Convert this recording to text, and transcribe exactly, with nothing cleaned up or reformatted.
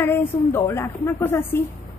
Un dólar, una cosa así.